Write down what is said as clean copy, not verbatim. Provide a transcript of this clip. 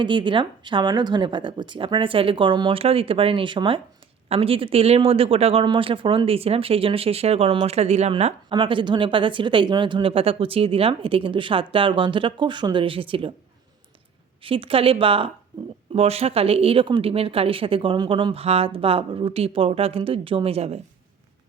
দিয়ে দিলাম সামান্য ধনে পাতা কুচি। আপনারা চাইলে গরম মশলাও দিতে পারেন এই সময়। আমি যেহেতু তেলের মধ্যে গোটা গরম মশলা ফোড়ন দিয়েছিলাম, সেই জন্য শেষে আর গরম মশলা দিলাম না। আমার কাছে ধনে পাতা ছিল, তাই জন্য ধনে পাতা কুচিয়ে দিলাম। এতে কিন্তু স্বাদটা আর গন্ধটা খুব সুন্দর এসেছিলো। শীতকালে বা বর্ষাকালে এইরকম ডিমের কারির সাথে গরম গরম ভাত বা রুটি পরোটা কিন্তু জমে যাবে।